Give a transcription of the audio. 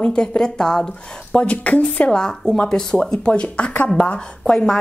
Interpretado pode cancelar uma pessoa e pode acabar com a imagem.